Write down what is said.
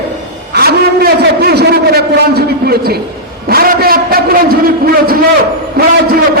আগুন দিয়েছে, 200-র উপরে কোরআন শরীফ পুড়েছে। ভারতে একটা কোরআন শরীফ পুড়েছিল, পোড়াইছিল।